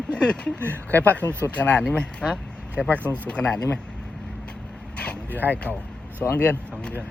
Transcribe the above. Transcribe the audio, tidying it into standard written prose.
เคยพักสูงสุดขนาดนี้ไหม ฮะ เคยพักสูงสุดขนาดนี้ไหม 2 เดือน ค่ายเก่า2 เดือน 2 เดือน